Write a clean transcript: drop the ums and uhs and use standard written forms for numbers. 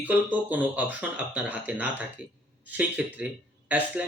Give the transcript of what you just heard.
বিকল্প কোনো অপশন আপনার হাতে না থাকে, সেই ক্ষেত্রে অ্যাসল্যান্ড।